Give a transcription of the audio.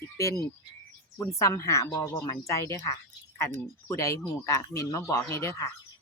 สิเป็น บุญซำหาบ่บ่มั่นใจเด้อค่ะคันผู้ใดฮู้ก็เม้นมาบอกให้เด้อค่ะ